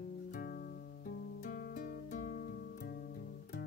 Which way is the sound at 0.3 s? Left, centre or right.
Left.